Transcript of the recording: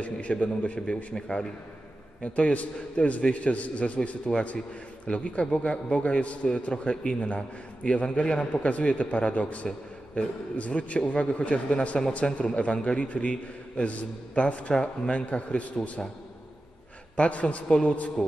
I się będą do siebie uśmiechali. To jest wyjście ze złej sytuacji. Logika Boga jest trochę inna i Ewangelia nam pokazuje te paradoksy. Zwróćcie uwagę chociażby na samo centrum Ewangelii, czyli zbawcza męka Chrystusa. Patrząc po ludzku,